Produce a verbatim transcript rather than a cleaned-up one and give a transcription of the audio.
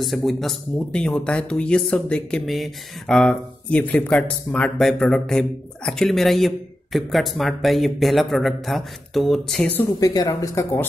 है वो इतना स्मूथ नहीं होता है। तो ये सब देख के मैं आ, ये फ्लिपकार्ट smart bye product है, एक्चुअली मेरा ये फ्लिपकार्ट स्मार्ट बाय ये पहला प्रोडक्ट था, तो छः सौ रुपये के अराउंड इसका कॉस्ट।